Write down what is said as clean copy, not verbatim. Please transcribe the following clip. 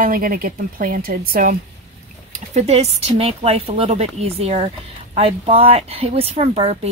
Finally going to get them planted. So for this, to make life a little bit easier, I bought, it was from Burpee.